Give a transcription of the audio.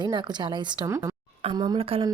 నాకు చాలా ఇష్టం. అమ్మమ్మల కాలం.